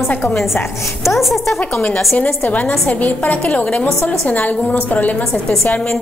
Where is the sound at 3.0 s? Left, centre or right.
Left.